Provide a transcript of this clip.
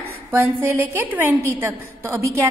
1 से लेके 20 तक। तो अभी क्या